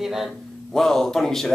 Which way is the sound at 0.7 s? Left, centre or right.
Centre.